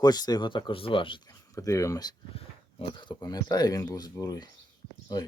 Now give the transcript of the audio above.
Хочеться його також зважити. Подивимось. От хто пам'ятає, він був з бурою. Ой,